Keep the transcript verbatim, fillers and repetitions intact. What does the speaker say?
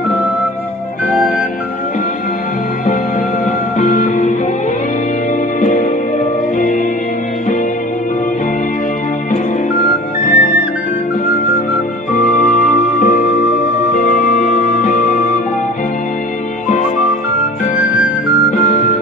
(no speech)